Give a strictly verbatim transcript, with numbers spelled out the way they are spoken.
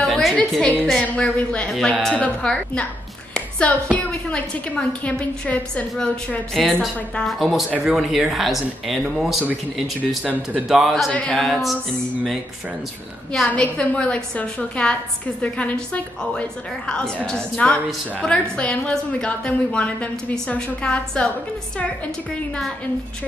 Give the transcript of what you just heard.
Where to take them where we live, yeah. Like to the park? No. So here we can like take them on camping trips and road trips and, and stuff like that. Almost everyone here has an animal, so we can introduce them to the dogs Other and cats animals. And make friends for them. so. Yeah, Make them more like social cats because they're kind of just like always at our house, yeah, which is not what our plan was when we got them. We wanted them to be social cats, so we're gonna start integrating that in